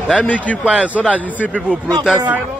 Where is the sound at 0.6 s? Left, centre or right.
Centre.